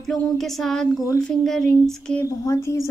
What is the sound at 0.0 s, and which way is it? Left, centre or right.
Speech, centre.